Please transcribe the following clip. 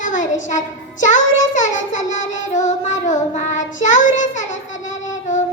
वर्षात. शौर्य सळसल रे रोमा रोमात, शौर्य सळसल रे रोमा.